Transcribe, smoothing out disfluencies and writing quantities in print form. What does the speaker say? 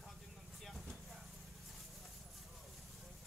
头前两只。